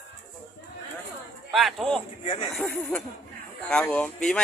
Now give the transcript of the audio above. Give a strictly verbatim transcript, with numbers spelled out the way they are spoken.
ป้าโท ครับผมปีใหม่